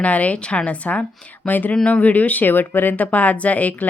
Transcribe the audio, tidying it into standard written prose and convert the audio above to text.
आहे छान असा. मैत्रिणींनो, व्हिडिओ शेवटपर्यंत पाहत जा. एक.